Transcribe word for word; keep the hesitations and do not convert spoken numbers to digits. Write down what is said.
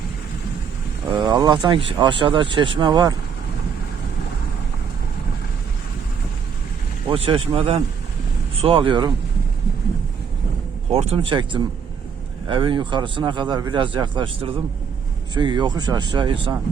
Ee, Allah'tan ki aşağıda çeşme var. O çeşmeden su alıyorum. Hortum çektim. Evin yukarısına kadar biraz yaklaştırdım. Çünkü yokuş aşağı insan.